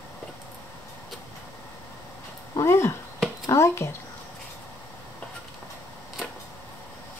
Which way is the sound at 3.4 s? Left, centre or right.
Left.